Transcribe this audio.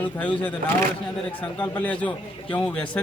થયું છે, તો નવા વર્ષની અંદર એક સંકલ્પ લેજો કે હું વ્યસન.